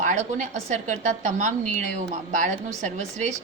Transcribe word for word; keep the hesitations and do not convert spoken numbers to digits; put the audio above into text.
બાળકોને અસર કરતા તમામ નિર્ણયોમાં બાળકનું સર્વશ્રેષ્ઠ.